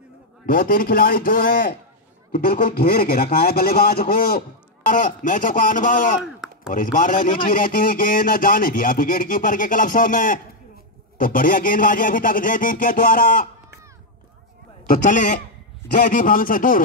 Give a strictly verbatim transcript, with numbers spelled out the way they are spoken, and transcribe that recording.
दो तीन खिलाड़ी जो है कि बिल्कुल घेर के रखा है बल्लेबाज को। मैचों का अनुभव और इस बार नीचे रहती हुई गेंद जाने दिया विकेट कीपर के ग्लव्सों में। तो बढ़िया गेंदबाजी अभी तक जयदीप के द्वारा। तो चले जयदीप हमसे दूर।